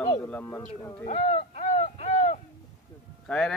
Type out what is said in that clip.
الحمدللہ، امن سکون ٹھیک۔ خیر۔